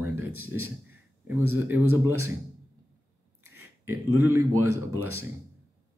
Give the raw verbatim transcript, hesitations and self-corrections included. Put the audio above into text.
It's, it's, it was a, it was a blessing. It literally was a blessing.